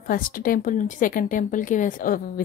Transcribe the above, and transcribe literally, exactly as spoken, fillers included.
First temple నుంచి second టెంపుల్కి.